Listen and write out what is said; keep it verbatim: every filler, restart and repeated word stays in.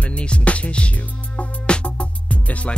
Need some tissue. It's like.